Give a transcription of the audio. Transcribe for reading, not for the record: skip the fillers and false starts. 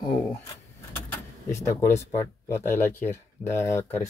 Oh, this is the coolest part what I like here, the.